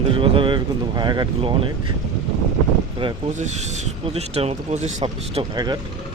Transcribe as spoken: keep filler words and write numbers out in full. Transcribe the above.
বাজারের কিন্তু ভায়াঘাটগুলো অনেক, প্রায় পঁচিশ পঁচিশটার মতো, পঁচিশ ছাব্বিশটা ভায়াঘাট।